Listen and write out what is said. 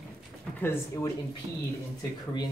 Because it would impede into Korean